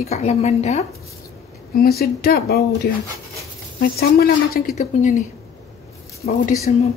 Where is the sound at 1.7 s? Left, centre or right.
Left.